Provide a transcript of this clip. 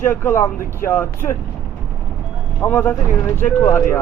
Yakalandık ya. Tüh. Ama zaten inanacak var ya.